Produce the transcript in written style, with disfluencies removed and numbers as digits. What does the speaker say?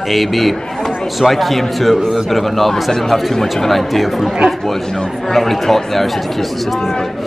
AB. So I came to it with a bit of a novice. I didn't have too much of an idea of who Prout was, you know. We're not really taught in the Irish education system about